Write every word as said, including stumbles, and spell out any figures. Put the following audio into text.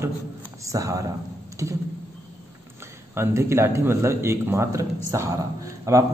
सहारा, ठीक है, अंधे की लाठी मतलब एकमात्र सहारा। अब आप।